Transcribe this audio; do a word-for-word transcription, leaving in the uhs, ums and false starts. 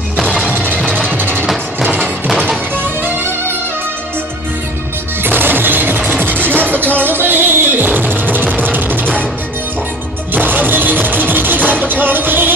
पछाण।